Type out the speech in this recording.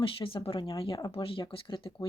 Щось забороняє або ж якось критикує.